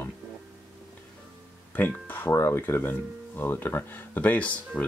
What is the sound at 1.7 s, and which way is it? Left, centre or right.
Speech, left.